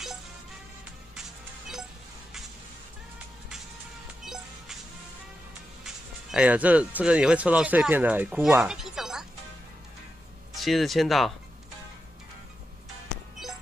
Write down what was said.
哎呀，这个也会抽到碎片的，哭啊！7日签到。